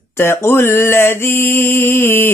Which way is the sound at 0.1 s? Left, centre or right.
Left.